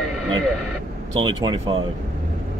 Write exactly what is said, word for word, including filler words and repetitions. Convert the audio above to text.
Like, it's only twenty-five.